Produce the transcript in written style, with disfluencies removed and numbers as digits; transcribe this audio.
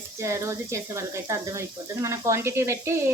రోజు చేసే వాళ్ళకైతే అర్థమైపోతుంది. మన క్వాంటిటీ బట్టి.